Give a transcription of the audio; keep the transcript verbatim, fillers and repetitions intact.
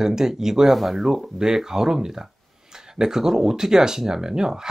그런데 이거야말로 뇌과로입니다. 근데 그걸 어떻게 하시냐면요.